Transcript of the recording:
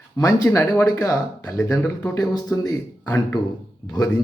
మంచి నడవడిక తల్లిదండ్రులతోటే వస్తుంది అంటూ బోధించారు.